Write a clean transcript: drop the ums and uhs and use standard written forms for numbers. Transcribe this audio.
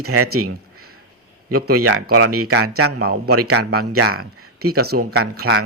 แท้จริง ยกตัวอย่างกรณีการจ้างเหมาบริการบางอย่างที่กระทรวงการคลัง